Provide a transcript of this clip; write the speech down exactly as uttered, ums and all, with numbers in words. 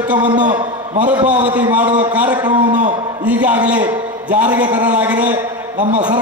ಶುಲ್ಕವನ್ನು ಮರುಪಾವತಿ ಮಾಡುವ ಕಾರ್ಯಕ್ರಮವನ್ನು ಈಗಾಗಲೇ ಜಾರಿಗೆ ತರಲಾಗಿದೆ. ನಮ್ಮ.